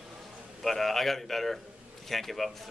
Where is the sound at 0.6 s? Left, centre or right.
Centre.